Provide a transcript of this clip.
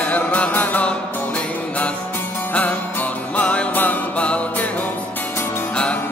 Herra, hän on kuningas, hän on maailman valkeus. Hän